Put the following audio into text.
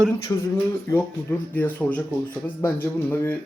Bunların çözümü yok mudur diye soracak olursanız bence bununla bir